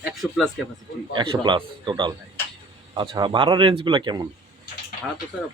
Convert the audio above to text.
100 plus capacity. 100 plus total. আচ্ছা, ভাড়ার রেঞ্জগুলো কেমন? ভাড়া তো স্যার।